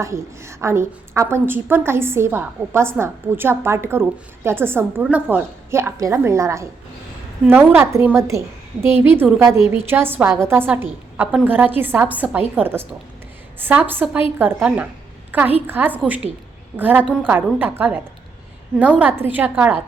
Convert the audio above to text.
राहील आणि आपण जी पण काही सेवा, उपासना, पूजा पाठ करू त्याचं संपूर्ण फळ हे आपल्याला मिळणार आहे. नवरात्रीमध्ये देवी दुर्गा देवीच्या स्वागतासाठी आपण घराची साफसफाई करत असतो. साफसफाई करताना काही खास गोष्टी घरातून काढून टाकाव्यात. नवरात्रीच्या काळात.